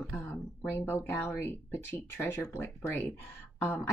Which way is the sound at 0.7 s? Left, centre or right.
Left.